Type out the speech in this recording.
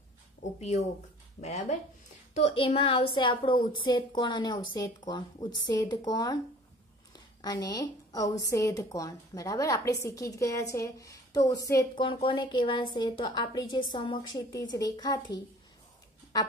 ઉપયોગ, બરાબર? તો એમાં આવશે આપણો ઉચ્છેદ કોણ અને અવચ્છેદ કોણ. ઉચ્છેદ કોણ અને અવચ્છેદ કોણ, બરાબર? આપણે શીખી જ ગયા છે. તો ઉચ્છેદ કોણ કોને કહેવાશે? તો આપણી જે સમક્ષિતિજ રેખાથી.